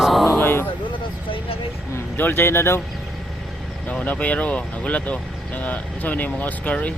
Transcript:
Ano kayo? Dol China daw. No, na pero oh, nagulat oh. Nga unsa man yung mga Oscar eh.